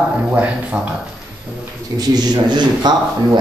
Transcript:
الواحد فقط، تيمشي جوج مع جوج يبقى الواحد.